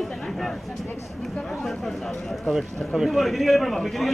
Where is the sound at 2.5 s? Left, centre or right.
Centre.